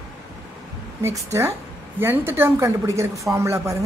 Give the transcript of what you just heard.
Next nth term கண்டுபிடிக்கிறதுக்கு formula பாருங்கள்.